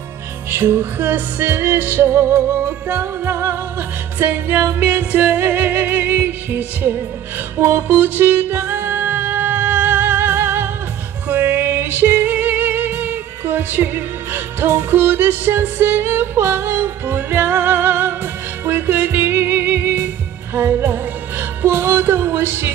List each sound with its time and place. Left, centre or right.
0.5 s music: right